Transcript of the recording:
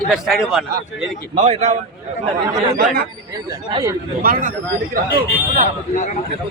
Study.